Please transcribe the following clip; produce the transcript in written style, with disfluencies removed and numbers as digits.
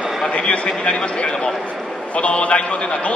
デビュー戦になりましたけれども、この代表というのはどう。